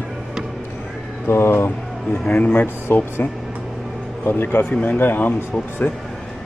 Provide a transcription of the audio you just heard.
तो ये handmade soaps हैं और ये काफ़ी महंगा है आम सोप से।